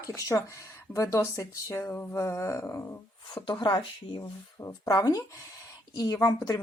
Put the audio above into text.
Якщо ви досить в фотографії вправні і вам потрібно.